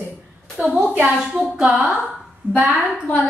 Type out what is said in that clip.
तो वो cash book का बैंक वाला।